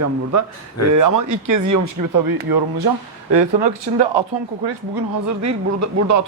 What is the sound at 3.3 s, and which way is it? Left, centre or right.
Speech, right.